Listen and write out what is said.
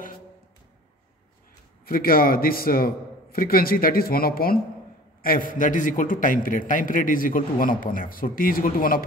Frequency, that is 1 upon f, that is equal to time period. Time period is equal to 1 upon f. So T is equal to 1 upon